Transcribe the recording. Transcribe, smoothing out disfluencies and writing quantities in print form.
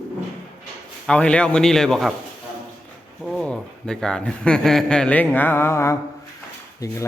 เอาให้แล้วมื้อนี้เลยบอกครับ โอ้ในการ เร่งเอา ยิง